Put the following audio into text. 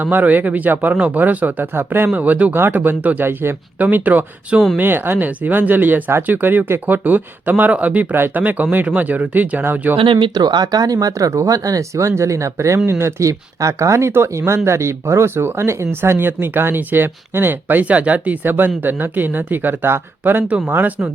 અમારો એકબીજા પરનો ભરોસો તથા પ્રેમ વધુ ગાઢ બનતો જાય છે. તો મિત્રો, શું મેં અને શિવાંજલિએ સાચું કર્યું કે ખોટું? તમારો અભિપ્રાય તમે કોમેન્ટમાં જરૂરથી જણાવજો. અને મિત્રો, આ કહાની માત્ર રોહન અને શિવાંજલિના પ્રેમની નથી. આ કહાની તો ઈમાનદારી, ભરોસો અને ઇન્સાનિયતની કહાની છે. અને પૈસા જાતિ સંબંધ નક્કી નથી કરતા, પરંતુ માણસનું